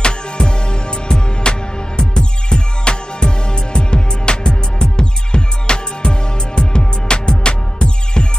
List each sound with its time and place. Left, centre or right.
0.0 s music: left